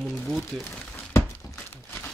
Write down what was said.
Мангути.